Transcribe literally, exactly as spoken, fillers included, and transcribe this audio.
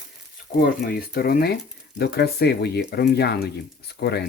З кожної сторони до красивої рум'яної скоринки.